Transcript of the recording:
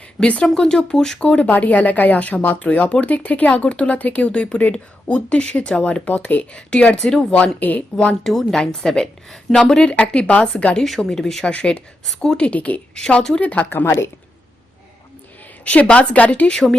বিশ্রামগঞ্জ পুষ্কর বাড়ি এলাকায় আসা মাত্রই অপরদিক থেকে আগরতলা থেকে উদয়পুরের উদ্দেশ্যে যাওয়ার পথে TR 01 A 1297 নম্বরের একটি বাস গাড়ি সমীর বিশ্বাসের স্কুটিটিকে সজোরে ধাক্কা মারে। সে বাস গাড়িটি সমীর।